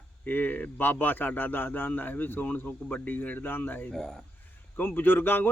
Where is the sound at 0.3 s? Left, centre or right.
Left.